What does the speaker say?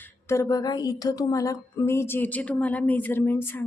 तर बघा, इथं तुम्हाला मी जे जे तुम्हाला मेजरमेंट सांग.